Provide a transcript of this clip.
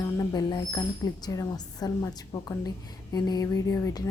ఉన్న bell icon click చేయడం అస్సలు మర్చిపోకండి. నేను ఏ వీడియో పెట్టినా.